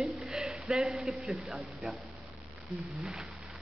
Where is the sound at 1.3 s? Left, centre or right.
Centre.